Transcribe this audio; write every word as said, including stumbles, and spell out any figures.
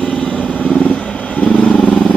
(no speech)